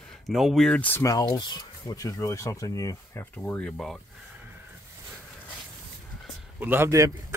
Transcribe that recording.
No weird smells, which is really something you have to worry about. Would love to.